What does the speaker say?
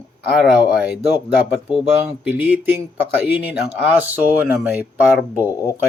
Araw ay, Dok, dapat po bang piliting pakainin ang aso na may parvo o